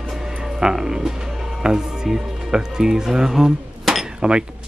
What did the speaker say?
Athisa home. I'm like